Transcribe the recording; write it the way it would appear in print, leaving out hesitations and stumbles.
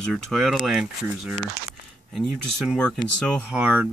Toyota Landcruiser, and you've just been working so hard.